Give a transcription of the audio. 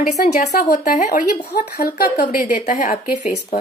Foundation जैसा होता है और ये बहुत हल्का कवरेज देता है आपके फेस पर।